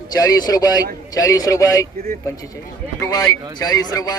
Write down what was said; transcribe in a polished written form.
40 रुपये, 40 रुपये, 45 रुपये, 40 रुपये.